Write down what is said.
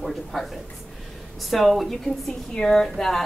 Or departments. So you can see here that